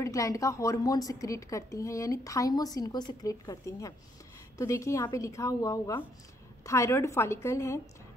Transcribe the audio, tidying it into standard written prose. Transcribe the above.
Gland का hormone secrete करती हैं, यानी थाइमोसिन को सिक्रीट करती हैं। तो देखिए यहाँ पे लिखा हुआ होगा थायराइड फॉलिकल है।